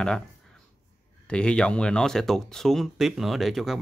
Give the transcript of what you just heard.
Đó. Thì hy vọng là nó sẽ tụt xuống tiếp nữa để cho các.